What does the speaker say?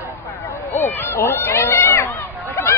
Oh.